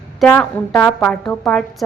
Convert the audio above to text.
त्या उंटापाठोपाठ.